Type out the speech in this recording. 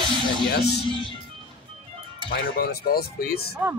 And yes. Minor bonus balls, please. Come on,